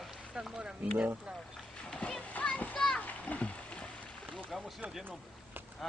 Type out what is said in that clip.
Sad moram Da. Kamo svi odjednom?